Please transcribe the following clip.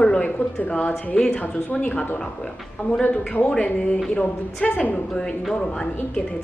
컬러의 코트가 제일 자주 손이 가더라고요. 아무래도 겨울에는 이런 무채색 룩을 이너로 많이 입게 되잖아요.